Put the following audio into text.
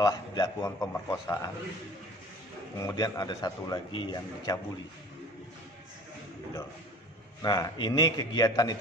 Telah dilakukan pemerkosaan, kemudian ada satu lagi yang dicabuli. Gitu. Nah, ini kegiatan itu.